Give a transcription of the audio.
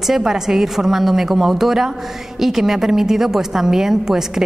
Para seguir formándome como autora y que me ha permitido pues también pues.